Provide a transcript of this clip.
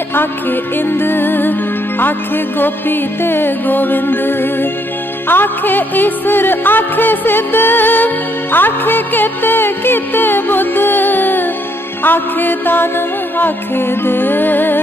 आखे इंद आखे गोपी ते गोविंद, आखे ईसर आखे सिद्ध, आखे केते कीते बुद्ध, आखे दानव आखे देव।